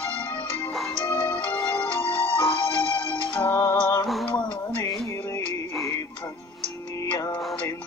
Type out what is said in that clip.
കാണുവാനേറെ ഭംഗിയാണെന്ന്.